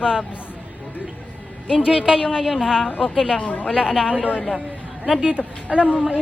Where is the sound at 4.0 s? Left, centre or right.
Right.